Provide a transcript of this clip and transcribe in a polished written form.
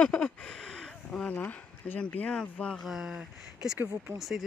Voilà, j'aime bien voir qu'est-ce que vous pensez.